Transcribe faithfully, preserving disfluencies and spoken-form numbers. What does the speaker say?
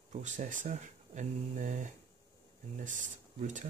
processor in, uh, in this router.